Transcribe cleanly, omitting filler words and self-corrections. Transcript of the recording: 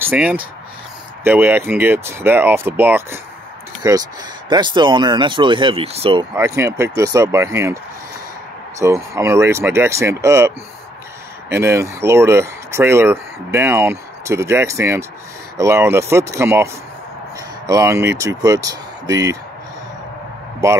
Stand. That way I can get that off the block, because that's still on there and that's really heavy, so I can't pick this up by hand. So I'm going to raise my jack stand up and then lower the trailer down to the jack stand, allowing the foot to come off, allowing me to put the bottom.